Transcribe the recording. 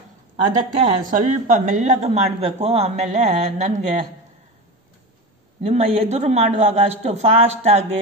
ಅದಕ್ಕೆ ಸ್ವಲ್ಪ ಮೆಲ್ಲಗೆ ಮಾಡಬೇಕು. ಆಮೇಲೆ ನನಗೆ ನಿಮ್ಮ ಎದುರು ಮಾಡುವಾಗ ಅಷ್ಟು ಫಾಸ್ಟಾಗಿ.